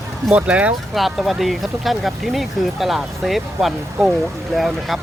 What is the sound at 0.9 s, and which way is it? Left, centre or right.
Speech, centre.